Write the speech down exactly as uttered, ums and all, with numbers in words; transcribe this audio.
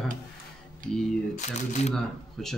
І ця людина, хоча